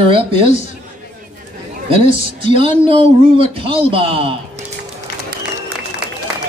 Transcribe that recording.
Up is Venustiano Ruvalcaba.